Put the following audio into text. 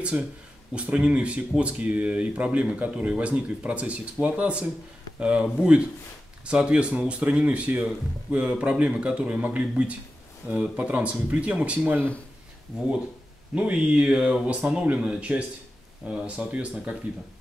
Устранены все коцки и проблемы, которые возникли в процессе эксплуатации. Будет, соответственно, устранены все проблемы, которые могли быть по транцевой плите максимально. Вот. Ну и восстановлена часть, соответственно, кокпита.